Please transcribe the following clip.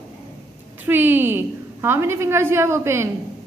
3. How many fingers you have opened?